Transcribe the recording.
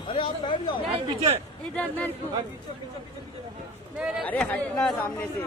अरे आप बैठ जाओ पीछे। इधर मेरे को। अरे हटना सामने से।